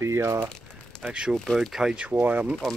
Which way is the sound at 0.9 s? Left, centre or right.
Centre.